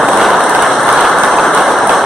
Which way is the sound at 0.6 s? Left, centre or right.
Centre.